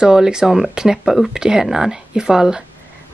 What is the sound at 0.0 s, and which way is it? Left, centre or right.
Speech, centre.